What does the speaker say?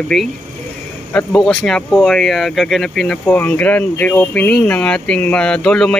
Bay. At bukas nga po ay gaganapin na po ang grand reopening ng ating Dolomite.